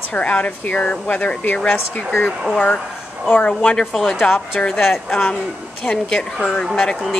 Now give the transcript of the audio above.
Her out of here, whether it be a rescue group or a wonderful adopter that can get her medical needs.